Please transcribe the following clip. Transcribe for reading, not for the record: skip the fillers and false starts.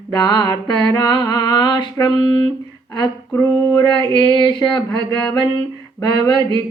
धार्तराष्ट्रम्। अक्रूर एष भगवन्.